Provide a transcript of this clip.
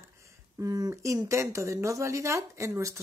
intento de no dualidad en nuestro